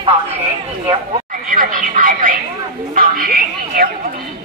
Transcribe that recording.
保持1.5社区排队，保持1.5米。